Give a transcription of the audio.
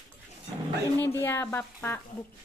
Ini dia Bapak.